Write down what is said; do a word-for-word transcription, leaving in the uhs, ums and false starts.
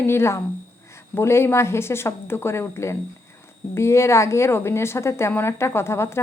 নিলাম। বলেই মা হেসে শব্দ করে উঠলেন। বিয়ের আগে রবিনের সাথে তেমন একটা কথাবার্তা।